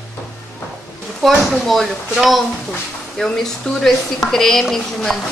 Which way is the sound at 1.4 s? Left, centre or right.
Centre.